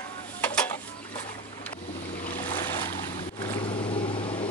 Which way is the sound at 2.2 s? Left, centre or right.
Centre.